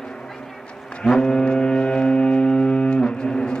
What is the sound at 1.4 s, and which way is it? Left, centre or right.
Music, centre.